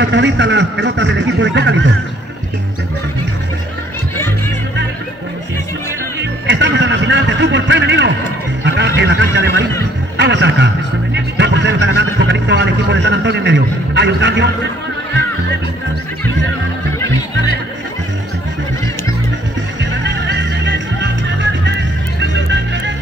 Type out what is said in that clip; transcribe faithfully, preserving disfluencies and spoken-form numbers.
Todita las pelotas del equipo de Cocalito. Estamos en la final de fútbol femenino, acá en la cancha de Marín, Aguasaca. dos por cero está ganando el Cocalito al equipo de San Antonio en medio. Hay un cambio.